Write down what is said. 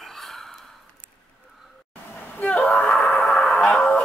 No!